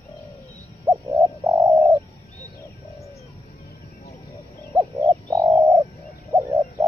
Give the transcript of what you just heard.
(no speech)